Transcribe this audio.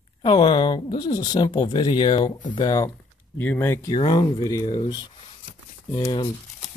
Hello, this is a simple video about you make your own videos, and